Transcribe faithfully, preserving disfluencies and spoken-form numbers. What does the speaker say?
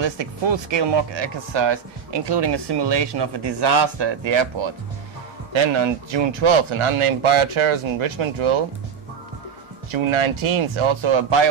Realistic full-scale mock exercise, including a simulation of a disaster at the airport. Then on June twelfth, an unnamed bioterrorism enrichment drill. June nineteenth, also a bio